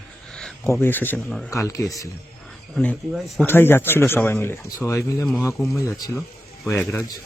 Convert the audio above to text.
কবে এসেছেন ওনারা? কালকে এসেছিলেন। মানে কোথায় যাচ্ছিল সবাই মিলে? সবাই মিলে মহাকুম্ভে যাচ্ছিল, প্রয়াগরাজ।